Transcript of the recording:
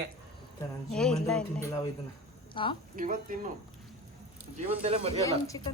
ಏ, ಇಲ್ಲ, ಇಲ್ಲ. ತಿಂದಿಲ್ಲ ಇದನ್ನ. ಇವತ್ತಿನ್ನು ಜೀವನದಲ್ಲೇ ಮರೆಯಲ್ಲ. ಚಿಕನ್.